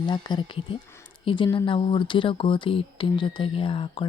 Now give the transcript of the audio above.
ಕರಗಿದೆ. ಇದನ್ನು ನಾವು ಹುರಿದಿರೋ ಗೋಧಿ ಹಿಟ್ಟಿನ ಜೊತೆಗೆ ಹಾಕೊಳ್ಳೋ.